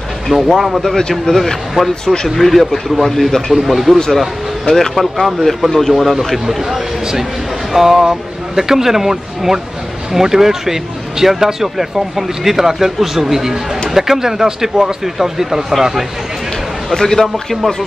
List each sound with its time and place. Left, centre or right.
0.3 s speech: centre
1.2 s a man's voice: centre
3.3 s speech: centre
3.6 s a man's voice: centre
4.6 s speech: centre
5.2 s a man's voice: centre
6.1 s speech: centre
8.0 s speech: right
16.9 s speech: centre